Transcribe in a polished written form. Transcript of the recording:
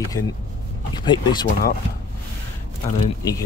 You can pick this one up and then you can